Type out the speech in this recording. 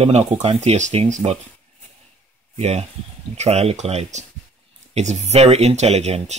I'm not cook and taste things, but yeah, try a little light. It's very intelligent.